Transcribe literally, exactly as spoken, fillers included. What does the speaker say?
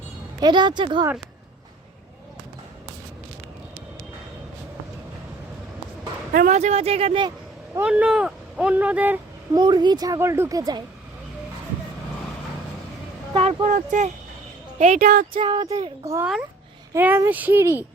এটা হচ্ছে ঘর। আর মাঝে মাঝে এখানে অন্য অন্যদের মুরগি ছাগল ঢুকে যায়। তারপর হচ্ছে এইটা হচ্ছে আমাদের ঘর, এটা আমাদের সিঁড়ি।